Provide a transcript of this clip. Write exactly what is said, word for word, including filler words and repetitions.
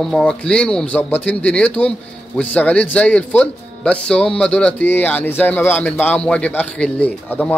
هم واكلين ومظبطين دنيتهم والزغاليل زي الفل. بس هم دولت إيه يعني زي ما بعمل معاهم واجب آخر الليل. ادام.